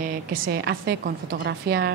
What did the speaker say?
Que se hace con fotografía.